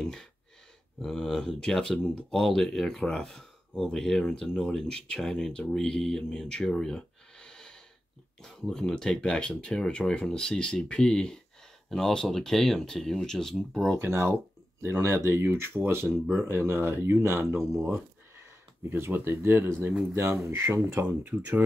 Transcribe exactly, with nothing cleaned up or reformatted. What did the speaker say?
Uh, the Japs had moved all their aircraft over here into northern China, into Rehe and Manchuria, looking to take back some territory from the C C P and also the K M T, which is broken out. They don't have their huge force in, in uh, Yunnan no more, because what they did is they moved down in Shangtong two turns.